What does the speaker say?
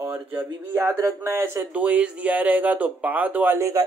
और जब भी याद रखना है ऐसे दो एस दिया रहेगा तो बाद वाले का।